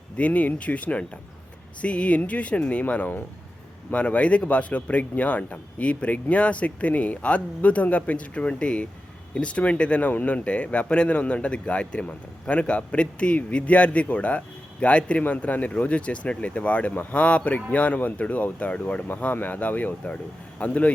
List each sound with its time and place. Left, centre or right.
0.2 s a man's voice: left